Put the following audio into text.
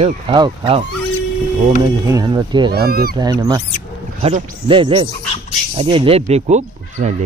खाओ खाओ। वो मैं हम राम देता है ना, खड़ो ले ले, अरे ले बेवकूफ, उसने ले।